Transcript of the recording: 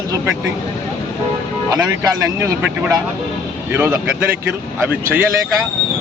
చూపెట్టి అనవికాలని అన్ని చూపెట్టి కూడా ఈరోజు గద్దెనెక్కిరు. అవి చెయ్యలేక.